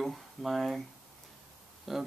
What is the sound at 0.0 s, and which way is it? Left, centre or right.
Speech, centre.